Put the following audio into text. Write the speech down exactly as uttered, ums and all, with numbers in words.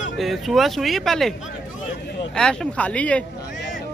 ते सूआ सूई पहले? इस टाइम खाली है।